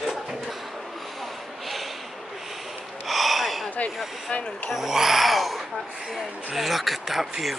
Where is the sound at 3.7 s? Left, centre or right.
Left.